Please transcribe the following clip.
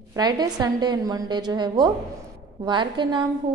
Friday, Sunday and Monday जो है वो वार के नाम।